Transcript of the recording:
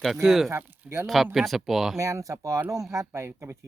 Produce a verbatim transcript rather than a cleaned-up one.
ก็คือ แม่นครับเดี๋ยวลม ครับเป็น พัด สปอร์ แมนสปอร์ลมพัดไปก็ไปถือ